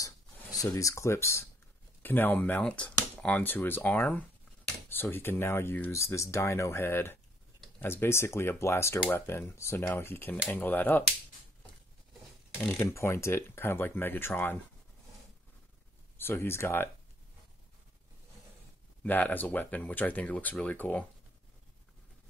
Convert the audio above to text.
So these clips can now mount onto his arm, so he can now use this dino head as basically a blaster weapon. So now he can angle that up and he can point it kind of like Megatron. So he's got that as a weapon, which I think looks really cool.